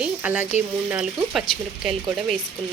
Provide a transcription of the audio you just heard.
అలాగే 3-4 పచ్చిమిరపకాయలు కూడా వేసుకున్నాను.